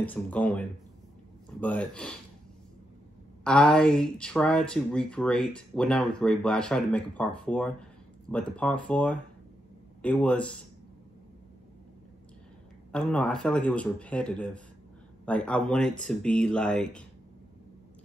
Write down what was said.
Going. But I tried to recreate, well, not recreate, but I tried to make a part 4. But the part 4, it was, I don't know, I felt like it was repetitive. Like, I wanted to be like,